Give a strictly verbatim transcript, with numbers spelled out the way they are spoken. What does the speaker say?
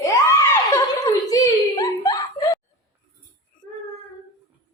কি খুশি।